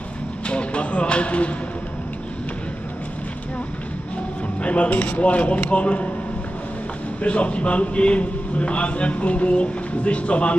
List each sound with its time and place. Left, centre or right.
0.5 s a sound: left
4.6 s a man's voice: left
7.2 s a man's voice: left